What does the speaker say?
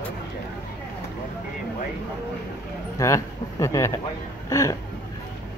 Hả?